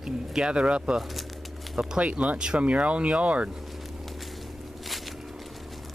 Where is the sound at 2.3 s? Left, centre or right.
Right.